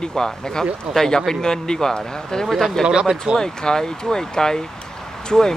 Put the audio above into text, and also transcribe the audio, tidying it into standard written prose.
ดีกว่านะครับ แต่อย่าเป็นเงินดีกว่านะฮะถ้าว่าท่านอยากจะมาช่วยใครช่วยไกล ช่วย